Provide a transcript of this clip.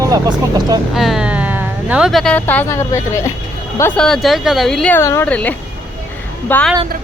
Bus ಬಂತ ಅಷ್ಟ. ನಮಗೆ ಬೇಕಾದ್ರೆ ತಾಜ್ನಗರ್ ಬೇಕ್ರಿ. ಬಸ್ ಅದ, ಜಗ್ ಅದಾವ, ಇಲ್ಲಿ ಅದ ನೋಡ್ರಿ ಇಲ್ಲಿ. ಭಾಳ ಅಂದ್ರೆ.